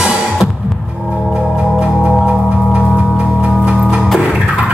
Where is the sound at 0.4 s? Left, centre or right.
Right.